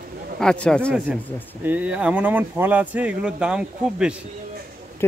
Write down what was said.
আচ্ছা আচ্ছা আচ্ছা আচ্ছা। এমন এমন ফল আছে এগুলোর দাম খুব বেশি।